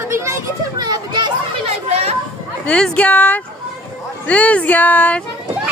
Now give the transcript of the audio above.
Belinay getir buraya. Bir gelsin Belinay buraya. Rüzgar. Rüzgar.